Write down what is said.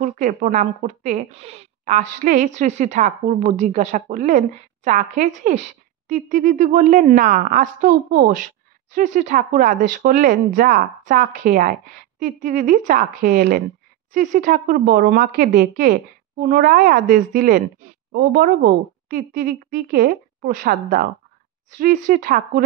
ঠাকুরকে প্রণাম করতে আসলেই শ্রী শ্রী ঠাকুর জিজ্ঞাসা করলেন, চা খেয়েছিস? তিত্তিরিদি বললেন, না, আজ তো উপোস। শ্রী শ্রী ঠাকুর আদেশ করলেন, যা চা খেয়ে আয়। তিত্তিরিদি চা খেয়ে এলেন। শ্রী শ্রী ঠাকুর বড় মাকে ডেকে পুনরায় আদেশ দিলেন, ও বড় বউ, তিত্তিরিদিকে প্রসাদ দাও। শ্রী শ্রী ঠাকুরের।